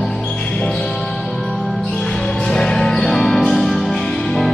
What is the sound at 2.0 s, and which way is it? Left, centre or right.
Music, centre.